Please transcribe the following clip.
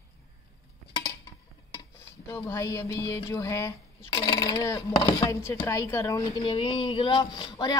तो भाई अभी ये जो है इसको भी मैं बहुत टाइम से ट्राई कर रहा हूँ, लेकिन ये अभी नहीं निकला। और।